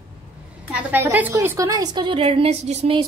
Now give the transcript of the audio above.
यहाँ तो पहले पता है इसको ना, इसका जो रेडनेस जिसमें।